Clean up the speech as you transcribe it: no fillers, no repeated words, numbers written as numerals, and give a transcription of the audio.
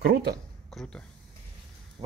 Круто? Круто.